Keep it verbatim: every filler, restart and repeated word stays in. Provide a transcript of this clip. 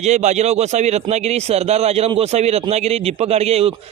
Ajay Bajirao Gosavi Ratnagiri, Sardar Rajaram Gosavi Ratnagiri, Deepak Gadge.